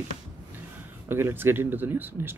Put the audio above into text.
Okay, let's get into the news. Next.